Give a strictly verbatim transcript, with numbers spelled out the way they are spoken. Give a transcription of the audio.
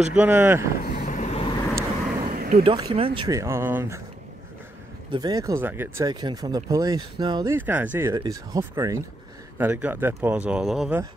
Was gonna do a documentary on the vehicles that get taken from the police. Now these guys here is Huff Green. Now they've got depots all over.